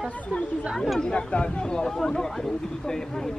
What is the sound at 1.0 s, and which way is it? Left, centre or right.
Speech, left.